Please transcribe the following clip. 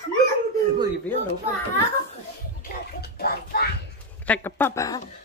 Wil je weer lopen? Gekke papa.